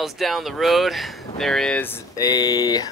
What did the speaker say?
Down the road, there is a